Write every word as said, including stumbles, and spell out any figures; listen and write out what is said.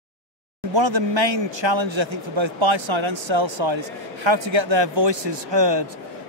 One of the main challenges, I think, for both buy side and sell side is how to get their voices heard.